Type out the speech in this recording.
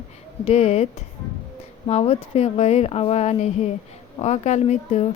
Death. মাউত ফি গয়র আওয়ানিহি, অকাল মৃত্যু।